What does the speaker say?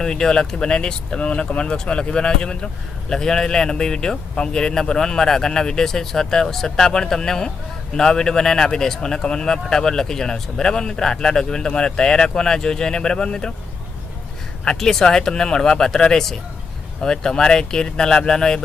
Video અલગથી બનાવી દઈશ. તમે મને કમેન્ટ બોક્સમાં લખી બનાવજો મિત્રો. લખી જણાવજો એટલે એનો બી વિડીયો ફોર્મ કેવી રીતના ભરવાનું, મારા આગળના વિડીયો છે, છતાં પણ તમને હું નવા વિડીયો બનાવીને આપી દઈશ. મને કમેન્ટમાં ફટાફટ લખી જણાવશો, બરાબર મિત્રો? આટલા ડોક્યુમેન્ટ તમારે તૈયાર રાખવાના જોઈ જોઈને, બરાબર મિત્રો? આટલી સહાય તમને મળવા પાત્ર રહેશે. હવે તમારે કેવી રીતના લાભ લેવાનો એ.